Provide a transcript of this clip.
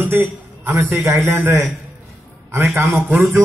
ଆମେ ସେଇ ଗାଇଡଲାଇନରେ ଆମେ କାମ କରୁଛୁ।